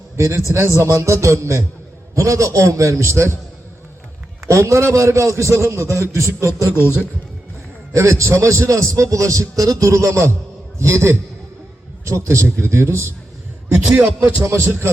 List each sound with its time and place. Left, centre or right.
0.2 s a man's voice: right
4.4 s a man's voice: right
7.9 s a man's voice: right
13.9 s music: right